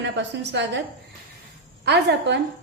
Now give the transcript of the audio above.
मनापासून स्वागत. आज आपण